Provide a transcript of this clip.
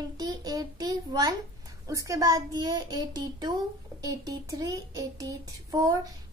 81, उसके बाद ये 82, 83, 84।